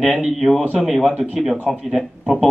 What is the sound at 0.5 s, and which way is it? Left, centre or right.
Speech, right.